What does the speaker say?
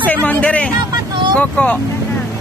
Simon dire. Coco.